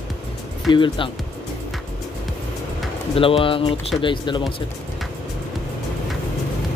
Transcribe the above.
Fuel tank. Dalawang ano to siya guys, dalawang set.